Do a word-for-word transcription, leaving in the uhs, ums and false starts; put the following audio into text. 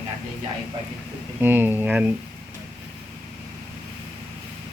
งานใหญ่ๆไปเป็นชุดเป็น อืมงาน